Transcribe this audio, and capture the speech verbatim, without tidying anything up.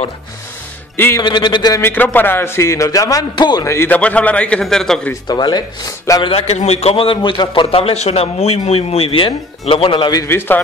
Ahora. Y meter el micro para si nos llaman, ¡pum! Y te puedes hablar ahí que se entere todo Cristo, ¿vale? La verdad que es muy cómodo, es muy transportable, suena muy, muy, muy bien. Lo bueno, lo habéis visto ahora.